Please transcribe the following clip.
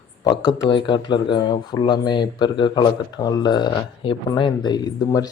பக்கத்து வயக்காட்டில் இருக்கவங்க ஃபுல்லாமே இப்போ இருக்க காலகட்டங்களில் எப்படின்னா இந்த இது மாதிரி.